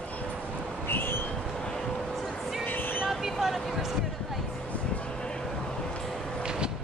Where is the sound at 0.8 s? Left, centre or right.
Left.